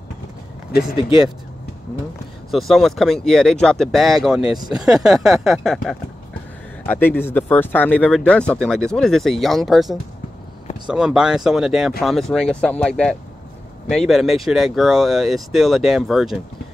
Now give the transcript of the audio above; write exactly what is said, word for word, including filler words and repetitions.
This is the gift. Mm-hmm. So someone's coming. Yeah, they dropped a bag on this. I think this is the first time they've ever done something like this. What is this, a young person? Someone buying someone a damn promise ring or something like that? Man, you better make sure that girl uh, is still a damn virgin.